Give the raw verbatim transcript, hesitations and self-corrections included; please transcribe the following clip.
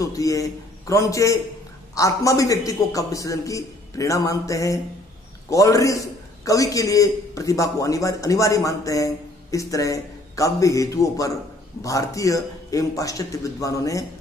होती है। क्रॉन्चे आत्माभिव्यक्ति को काव्य सृजन की प्रेरणा मानते हैं। कॉलरिज कवि के लिए प्रतिभा को अनिवार्य अनिवार्य मानते हैं। इस तरह काव्य हेतुओं पर भारतीय एवं पाश्चात्य विद्वानों ने।